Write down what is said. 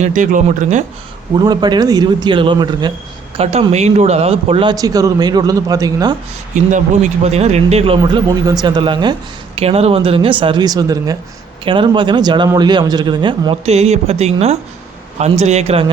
18 கிலோமீட்டருங்க. உடுமலைப்பேட்டையிலேருந்து 27 கிலோமீட்டருங்க. கரெக்டாக main road, அதாவது Pollachi Karur main ரோட்லேருந்து பார்த்தீங்கன்னா இந்த பூமிக்கு பார்த்தீங்கன்னா 2 கிலோமீட்டரில் பூமிக்கு வந்து சேர்ந்துடலாங்க. கிணறு வந்துடுங்க, சர்வீஸ் வந்துடுங்க. கிணறும் பார்த்தீங்கன்னா ஜலமொழியிலே அமைஞ்சிருக்குதுங்க. மொத்த ஏரியா பார்த்தீங்கன்னா 5.5 ஏக்கராங்க.